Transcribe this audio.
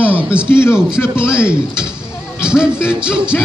Mosquito AAA Provincial.